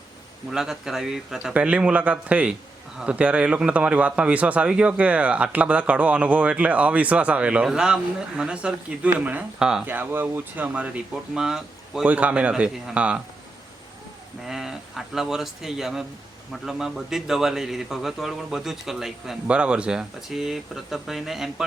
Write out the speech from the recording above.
મુલાકાત કરાવી પ્રતાપ. પહેલી મુલાકાત થઈ તો ત્યારે એ લોકોને તમારી વાતમાં વિશ્વાસ આવી ગયો કે આટલા બધા કડવા અનુભવ એટલે અવિશ્વાસ આવેલો? પહેલા મને સર કીધું એમણે કે આવું આવું છે, અમારે રિપોર્ટમાં કોઈ ખામી નથી. એમ. મેં આટલા વર્ષ થઈ ગયા, અમે મતલબમાં બધી જ દવા લઈ લીધી, ભગતવાળું પણ બધું જ કરી નાખ્યું એમ. બરાબર છે. પછી પ્રતાપભાઈને એમ પણ.